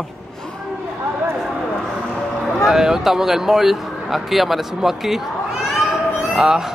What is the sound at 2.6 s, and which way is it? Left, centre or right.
Speech, centre.